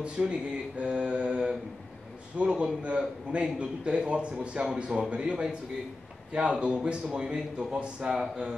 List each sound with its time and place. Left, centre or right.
0.0 s a man's voice: right